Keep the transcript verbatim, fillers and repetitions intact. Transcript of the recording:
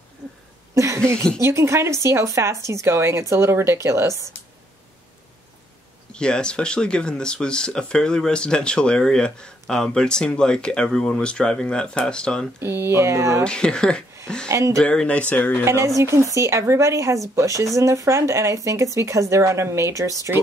You can, you can kind of see how fast he's going. It's a little ridiculous. Yeah, especially given this was a fairly residential area, um, but it seemed like everyone was driving that fast on, yeah. on the road here. And very nice area, though. And As you can see, everybody has bushes in the front, and I think it's because they're on a major street.